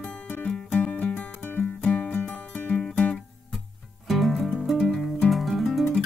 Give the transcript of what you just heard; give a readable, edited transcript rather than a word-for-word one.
(no speech)